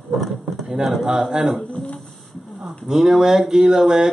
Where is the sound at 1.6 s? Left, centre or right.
Left.